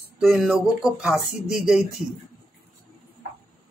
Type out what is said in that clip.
तो इन लोगों को फांसी दी गई थी।